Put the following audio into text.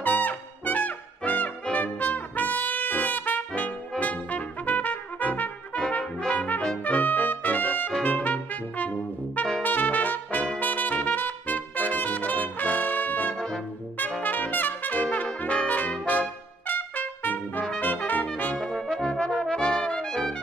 (no speech)